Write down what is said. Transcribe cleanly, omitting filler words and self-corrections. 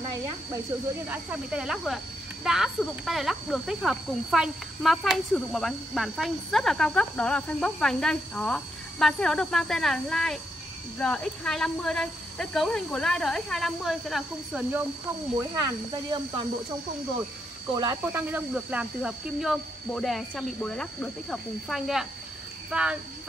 Này nhá, 7,5 triệu nhưng đã trang bị tay để lắc rồi ạ. Đã sử dụng tay để lắc được tích hợp cùng phanh, mà phanh sử dụng một bản phanh rất là cao cấp, đó là phanh bốc vành đây. Đó. Bản xe đó được mang tên là Lai RX 250 đây. Cái cấu hình của Lai RX 250 sẽ là khung sườn nhôm không mối hàn, dây đi âm toàn bộ trong khung rồi. Cổ lái pô tăng lông được làm từ hợp kim nhôm, bộ đề trang bị bộ đề lắc được tích hợp cùng phanh đây ạ. Và